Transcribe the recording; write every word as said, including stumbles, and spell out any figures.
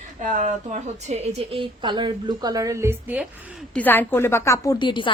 আহ, তোমার হচ্ছে এই যে এই কালার, ব্লু কালারের লেস দিয়ে ডিজাইন করলে বা কাপড় দিয়ে ডিজাইন।